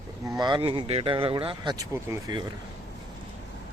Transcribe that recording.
Morning day టైంలో కూడా చచ్చిపోతుంది ఫీవర్.